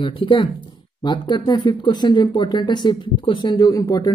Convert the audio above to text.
ठीक है, बात करते हैं फिफ्थ क्वेश्चन जो इंपॉर्टेंट है। फिफ्थ क्वेश्चन जो इंपॉर्टेंट।